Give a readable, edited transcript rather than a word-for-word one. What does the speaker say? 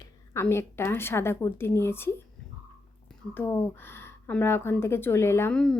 আমি একটা সাদা কুর্তি নিয়েছি। তো আমরা ওখান থেকে চলে এলাম।